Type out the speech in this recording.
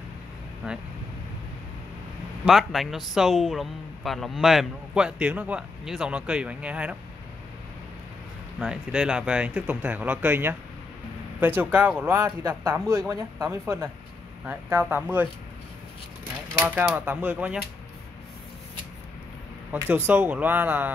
Đấy. Bát đánh nó sâu và nó mềm, nó quẹ tiếng đó các bạn. Những dòng loa cây mà anh nghe hay lắm. Đấy, thì đây là về hình thức tổng thể của loa cây nhá. Về chiều cao của loa thì đạt 80 các bác nhé, 80 phân này. Đấy, cao 80. Đấy, loa cao là 80 các bác nhé. Còn chiều sâu của loa là